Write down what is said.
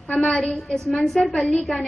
हमारी इस मंसरपल्ली का।